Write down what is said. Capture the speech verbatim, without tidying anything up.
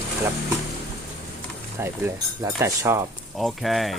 ครับพริก ใส่ไปเลย แล้วแต่ชอบ Okay.